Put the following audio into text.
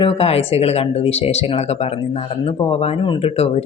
കാഴ്ചകൾ കണ്ടു, വിശേഷങ്ങളൊക്കെ പറഞ്ഞ് നടന്നു പോവാനും ഉണ്ട് കേട്ടോ.